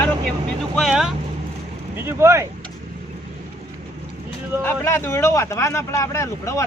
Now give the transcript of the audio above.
સારું કે બીજું કોઈ? હા. બીજું કોઈ? બીજું તો આ પેલા દોયડો વધવાના, પેલા આપણે લુગડો.